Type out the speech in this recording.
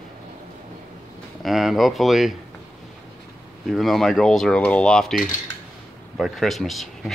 And hopefully, even though my goals are a little lofty, by Christmas.